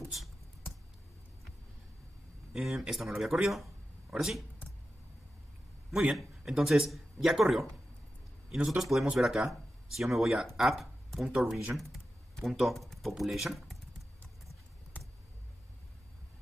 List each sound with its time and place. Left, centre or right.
0.0 s a sound: centre
2.5 s speech: centre
6.1 s speech: centre
8.6 s speech: centre